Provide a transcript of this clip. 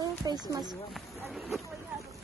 Face mask.